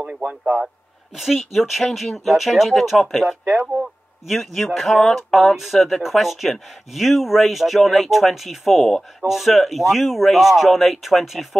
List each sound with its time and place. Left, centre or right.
0.0 s a sound: right
1.1 s speech: centre
3.6 s speech: centre
4.3 s speech: centre